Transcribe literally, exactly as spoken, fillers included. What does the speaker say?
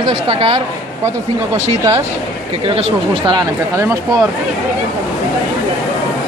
Destacar cuatro o cinco cositas que creo que os gustarán. Empezaremos por